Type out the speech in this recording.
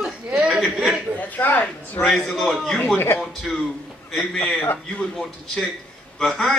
That's right. Praise the Lord. You would want to, amen, you would want to check behind.